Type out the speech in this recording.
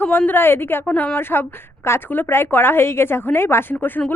বন্ধুরা, এদিকে এখন আমার সব কাজগুলো প্রায় করা হয়ে গেছে। এখন এই বাসন কোসনগুলো।